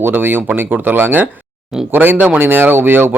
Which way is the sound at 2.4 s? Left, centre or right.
Right.